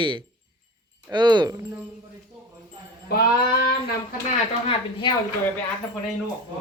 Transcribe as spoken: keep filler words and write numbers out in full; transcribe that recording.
เออ บ้านนำข้างหน้าเจ้าหาดเป็นแถวอยู่ไปไปอัดน้ำพอได้นอก.